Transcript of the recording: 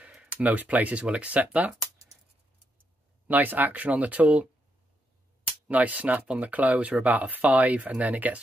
Most places will accept that. Nice action on the tool. Nice snap on the close. We're about a 5, and then it gets